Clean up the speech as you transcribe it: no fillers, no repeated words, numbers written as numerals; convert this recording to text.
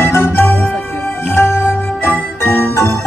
(no speech)